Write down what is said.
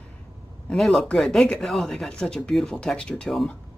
And they look good. They got such a beautiful texture to them.